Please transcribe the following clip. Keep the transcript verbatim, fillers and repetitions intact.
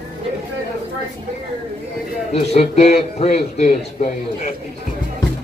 This is a Dead Presidents Band.